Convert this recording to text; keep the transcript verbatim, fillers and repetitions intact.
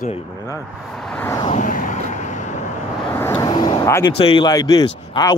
Tell you, man, I, I can tell you like this. I